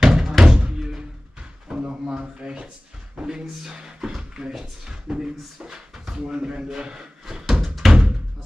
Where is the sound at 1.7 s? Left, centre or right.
Right.